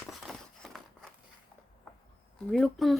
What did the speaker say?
물로팡.